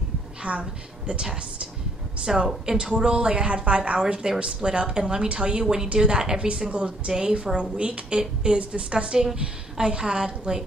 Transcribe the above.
have the test. So in total, like, I had 5 hours, but they were split up. And let me tell you, when you do that every single day for a week, it is disgusting. I had like